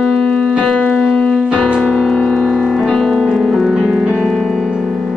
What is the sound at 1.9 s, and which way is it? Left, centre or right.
Music, centre.